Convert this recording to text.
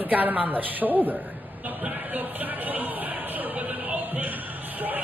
He got him on the shoulder.